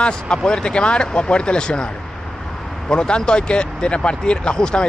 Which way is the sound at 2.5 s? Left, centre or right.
Centre.